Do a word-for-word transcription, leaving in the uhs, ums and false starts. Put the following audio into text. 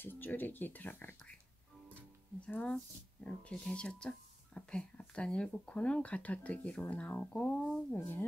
줄이기 들어갈 거예요. 그래서 이렇게 되셨죠? 앞에 앞단 일곱 코는 가터뜨기로 나오고 여기는.